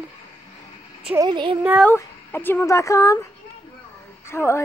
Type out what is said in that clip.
tradeinno@gmail.com. So,